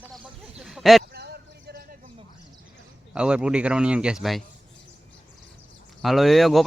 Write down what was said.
એ over પૂરી કરવાની એમ case ભાઈ. હાલો એ ગોપાલ.